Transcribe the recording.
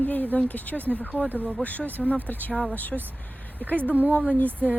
Моєї доньки щось не виходило, або щось вона втрачала, щось, якась домовленість.